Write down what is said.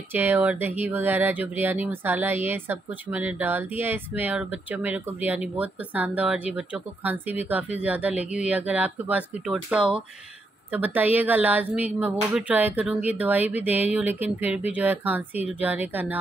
और दही वगैरह, जो बिरयानी मसाला, ये सब कुछ मैंने डाल दिया इसमें। और बच्चों मेरे को बिरयानी बहुत पसंद है और जी बच्चों को खांसी भी काफ़ी ज़्यादा लगी हुई है। अगर आपके पास कोई टोटका हो तो बताइएगा लाजमी, मैं वो भी ट्राई करूँगी। दवाई भी दे रही हूँ लेकिन फिर भी जो है खांसी जाने का नाम।